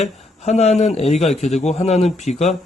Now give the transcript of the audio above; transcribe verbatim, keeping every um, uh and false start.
하나는 A가 이렇게 되고 하나는 B가.